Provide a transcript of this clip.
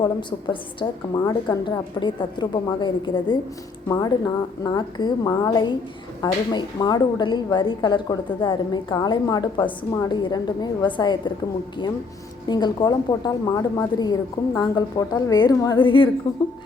கோலம் super sister. மாடு கன்று அப்படியே தத்ரூபமாக இருக்கிறது. மாடு நாக்கு மாலை அருமை. மாடு உடலில் வரி கலர் கொடுத்தது அருமை. காளை மாடு பசு மாடு இரண்டுமே விவசாயத்திற்கு முக்கியம். நீங்கள் கோலம் போட்டால் மாடு மாதிரி இருக்கும், நாங்கள் போட்டால் வேறு மாதிரி இருக்கும்.